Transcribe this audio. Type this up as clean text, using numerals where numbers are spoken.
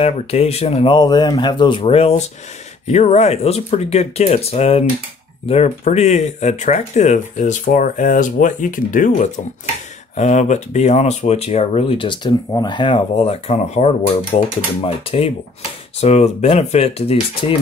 Fabrication and all them have those rails. You're right, those are pretty good kits, and they're pretty attractive as far as what you can do with them. But to be honest with you, I really just didn't want to have all that kind of hardware bolted to my table. So the benefit to these T.